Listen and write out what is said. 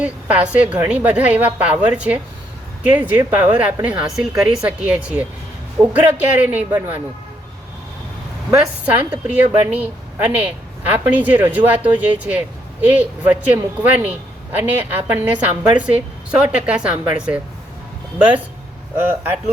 પાસે ઘણી બધા એવા પાવર છે કે જે પાવર આપણે હાંસિલ કરી શકીએ છીએ. ઉગ્ર ક્યારે નહીં બનવાનું, બસ શાંત પ્રિય બની અને આપણી જે રજૂઆતો જે છે એ વચ્ચે મૂકવાની અને આપણને સાંભળશે, 100% સાંભળશે. બસ આટલું.